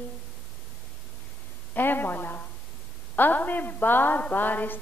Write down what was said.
ऐ मौला, अब मैं बार बार इस।